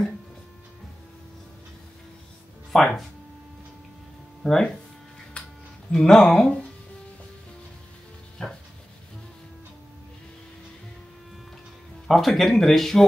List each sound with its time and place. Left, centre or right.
2.7 s speech: centre
4.4 s speech: centre
5.4 s music: centre
5.9 s speech: centre
8.4 s rub: centre
12.1 s speech: centre